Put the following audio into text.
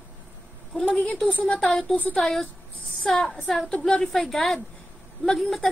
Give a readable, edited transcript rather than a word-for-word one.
Kung magiging tuso na tayo, tuso tayo sa to glorify God. Maging